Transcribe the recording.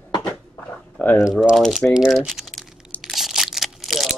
And his rolling finger.